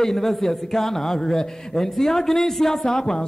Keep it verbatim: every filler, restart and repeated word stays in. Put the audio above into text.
University a sika na ahwehwɛ. Nti adwene nhyia saa kwan.